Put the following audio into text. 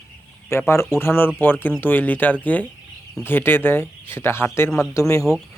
Paper উঠানোর পর কিন্তু এই লিটারকে ঘেটে দেয়, সেটা হাতের মাধ্যমে হোক।